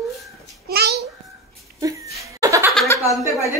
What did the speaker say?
नाही. कांते पाहिजे.